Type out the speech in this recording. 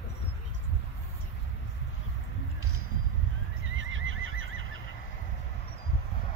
(no speech)